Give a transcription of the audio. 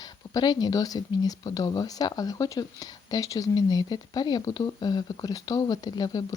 Попередній досвід мені сподобався, але хочу дещо змінити. Тепер я буду використовувати для вибору.